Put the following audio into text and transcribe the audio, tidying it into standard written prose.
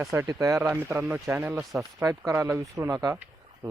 त्यासाठी तयार राहा मित्रांनो. चॅनलला सबस्क्राईब करायला विसरू नका.